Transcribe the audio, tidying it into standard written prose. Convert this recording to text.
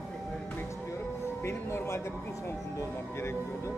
Tekrar etmek istiyorum. Benim normalde bugün Samsun'da olmam gerekiyordu.